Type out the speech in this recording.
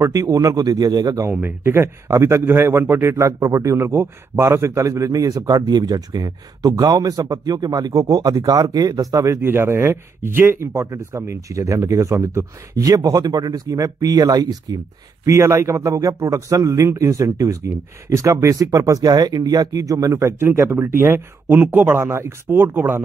Property owner को दे दिया जाएगा गांव में, ठीक है। अभी तक जो है 1.8 लाख प्रॉपर्टी ओनर को 1241 विलेज में ये सब कार्ड दिए भी जा चुके हैं। तो गांव में संपत्तियों के मालिकों को अधिकार के दस्तावेज दिए जा रहे हैं, ये इंपॉर्टेंट इसका मेन चीज है, ध्यान रखिएगा स्वामित्व। ये बहुत इंपॉर्टेंट स्कीम है PLI scheme. PLI का मतलब हो गया production linked incentive scheme. इसका बेसिक पर्पस क्या है, इंडिया की जो मैन्युफैक्चरिंग कैपेबिलिटी है उनको बढ़ाना, एक्सपोर्ट को बढ़ाना।